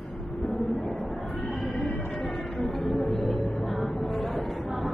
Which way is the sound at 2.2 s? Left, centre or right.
Centre.